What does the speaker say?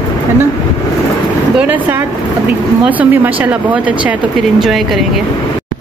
है ना, दोनों साथ। अभी मौसम भी माशाल्लाह बहुत अच्छा है, तो फिर इंजॉय करेंगे।